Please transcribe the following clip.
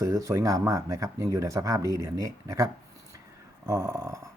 สือสวยงามมากนะครับ ยังอยู่ในสภาพดีเหรียญนี้นะครับ